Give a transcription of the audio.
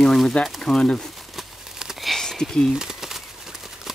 Dealing with that kind of sticky.